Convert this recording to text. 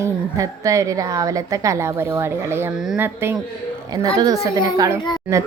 ഇന്നത്തെ ഒരു രാവിലത്തെ കലാപരിപാടികൾ എന്നത്തെ ദിവസത്തിനേക്കാളും.